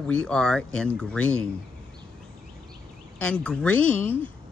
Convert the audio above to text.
We are in Gruene. And Gruene